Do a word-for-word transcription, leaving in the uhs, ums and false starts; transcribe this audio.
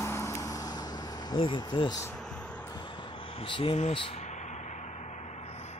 Look at this. You seeing this?